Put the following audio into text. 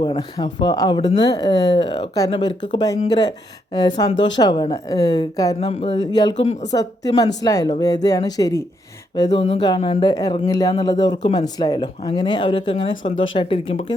അപ്പോൾ അവിടുന്ന് കാരണം ഇവർക്കൊക്കെ ഭയങ്കര സന്തോഷമാവുകയാണ്. കാരണം ഇയാൾക്കും സത്യം മനസ്സിലായല്ലോ, വേദയാണ് ശരി, വേദ ഒന്നും കാണാണ്ട് ഇറങ്ങില്ല എന്നുള്ളത് അവർക്ക് മനസ്സിലായല്ലോ. അങ്ങനെ അവരൊക്കെ അങ്ങനെ സന്തോഷമായിട്ടിരിക്കുമ്പോൾ.